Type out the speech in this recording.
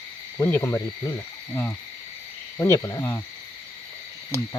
ಒಂಜೆ ಕೊಂಬರಿ ನೀನು? ಹಾಂ. ಒಂಜೆ ಪುನಃ. ಹಾಂ.